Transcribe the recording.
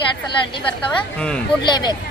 ಎರಡ್ ಸಲ ಹಳ್ಳಿ ಬರ್ತಾವ, ಕುಡ್ಲೇಬೇಕು.